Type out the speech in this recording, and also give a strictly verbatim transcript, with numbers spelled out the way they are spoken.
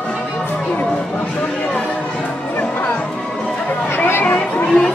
P S.